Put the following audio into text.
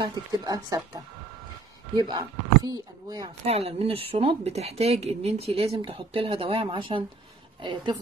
بتاعتك تبقى ثابتة. يبقى في أنواع فعلا من الشنط بتحتاج ان انت لازم تحط لها دواعم عشان تفضل.